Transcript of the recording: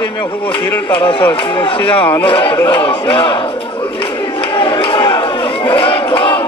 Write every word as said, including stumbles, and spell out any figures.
이재명 후보 뒤를 따라서 지금 시장 안으로 들어가고 있습니다.